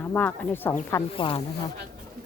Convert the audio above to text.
มาก อันนี้2,000กว่านะคะ